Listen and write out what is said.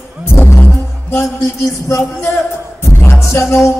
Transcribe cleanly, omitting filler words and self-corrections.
Woman, man biggest problem. Watch you now.